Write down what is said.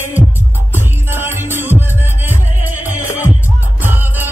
ഈ നാടിൻ യുവതകളെ.